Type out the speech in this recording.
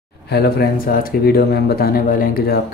hello friends, आज के video में हम बताने वाले हैं कि जो आपका